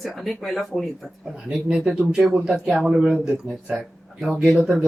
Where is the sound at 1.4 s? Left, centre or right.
Centre.